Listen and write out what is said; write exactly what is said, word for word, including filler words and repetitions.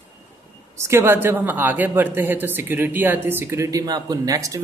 उसके बाद जब हम आगे बढ़ते हैं तो सिक्योरिटी आती है। सिक्योरिटी में आपको नेक्स्ट।